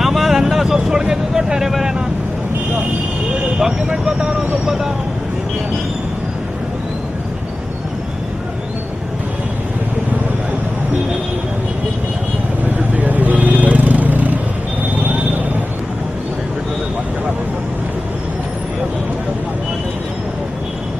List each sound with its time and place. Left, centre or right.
0.0 s vehicle: centre
3.5 s vehicle: centre
12.9 s vehicle: right